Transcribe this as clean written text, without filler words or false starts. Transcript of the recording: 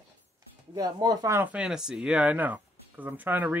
We got more Final Fantasy. Yeah, I know. Because I'm trying to read.